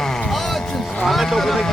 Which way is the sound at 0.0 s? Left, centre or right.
Centre.